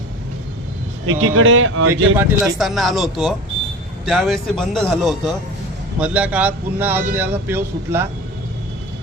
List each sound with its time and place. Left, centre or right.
1.0 s speech: right
2.1 s a man's voice: centre